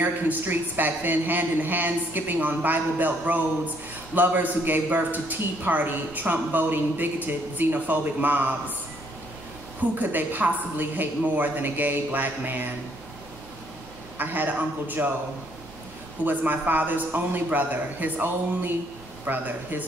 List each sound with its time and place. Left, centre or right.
0.0 s speech: right
9.9 s speech: right
14.1 s a man's voice: right
16.3 s a man's voice: right